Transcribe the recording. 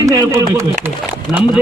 ಹೇಳ್ಕೋಬೇಕು. ನಮ್ಮ.